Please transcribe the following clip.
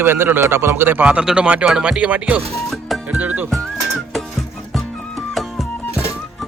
വെന്തിട്ടുണ്ട് കേട്ടോ. അപ്പോൾ നമുക്കിത് പാത്രത്തോട്ട് മാറ്റുവാണ്. മാറ്റിക്കോ മാറ്റിക്കോ, എടുത്തു എടുത്തു.